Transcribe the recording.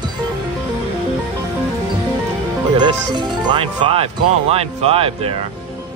Look at this, line 5, calling line 5 there.